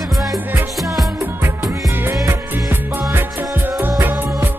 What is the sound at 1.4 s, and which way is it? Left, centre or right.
Music, right.